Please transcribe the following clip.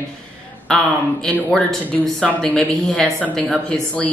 In order to do something. Maybe he has something up his sleeve.